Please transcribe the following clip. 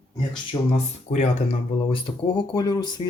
Якщо у нас курятина була ось такого кольору.